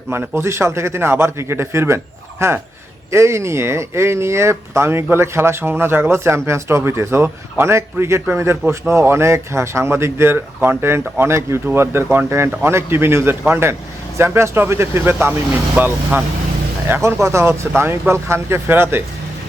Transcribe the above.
মানে 25 সাল থেকে তিনি আবার ক্রিকেটে ফিরবেন। হ্যাঁ, এই নিয়ে তামিম ইকবালের খেলার সম্ভাবনা জাগলো চ্যাম্পিয়ন্স ট্রফিতে। সো অনেক ক্রিকেট প্রেমীদের প্রশ্ন, অনেক সাংবাদিকদের কন্টেন্ট, অনেক ইউটিউবারদের কন্টেন্ট, অনেক টিভি নিউজের কন্টেন্ট, চ্যাম্পিয়ন্স ট্রফিতে ফিরবে তামিম ইকবাল খান। এখন কথা হচ্ছে তামিম ইকবাল খানকে ফেরাতে